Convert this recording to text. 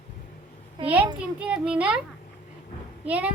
ಏನು ತಿಂತಿರೋದು ನೀನು? ಏನ?